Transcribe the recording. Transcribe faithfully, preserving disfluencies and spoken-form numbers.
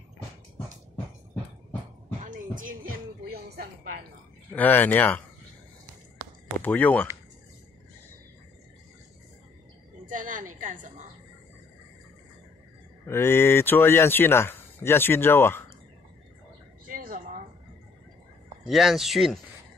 啊，你今天不用上班了？哎，你好，我不用啊。你在那里干什么？你做烟熏啊，烟熏肉啊。熏什么？烟熏。